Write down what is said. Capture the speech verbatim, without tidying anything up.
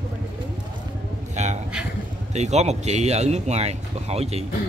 Dạ. Thì có một chị ở nước ngoài có hỏi chị.